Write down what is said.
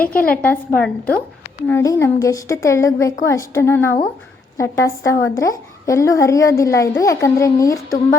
ಏಕೆ ಲಟಾಯಿಸ್ಬಾರ್ದು ನೋಡಿ, ನಮಗೆ ಎಷ್ಟು ತೆಳ್ಳಗೆ ಬೇಕು ಅಷ್ಟನ್ನು ನಾವು ಲಟಾಯಿಸ್ತಾ ಹೋದರೆ ಎಲ್ಲೂ ಹರಿಯೋದಿಲ್ಲ ಇದು. ಯಾಕಂದರೆ ನೀರು ತುಂಬ.